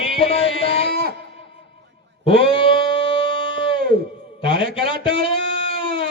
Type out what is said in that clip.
पुन्हा एकदा. हो, टाळ्या करा, टाळ्या.